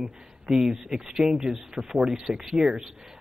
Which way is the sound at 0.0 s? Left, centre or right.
Right.